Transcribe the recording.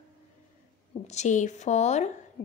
J for